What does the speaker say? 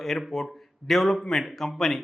Airport Development Company.